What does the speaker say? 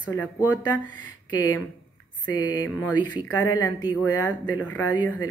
Sola cuota, que se modificara la antigüedad de los radios del